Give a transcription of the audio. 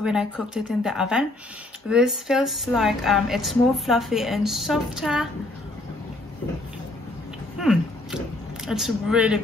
When I cooked it in the oven. This feels like it's more fluffy and softer. It's really